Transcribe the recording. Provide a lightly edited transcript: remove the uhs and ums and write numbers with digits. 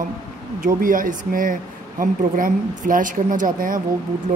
जो भी इसमें हम प्रोग्राम फ्लैश करना चाहते हैं वो बूट।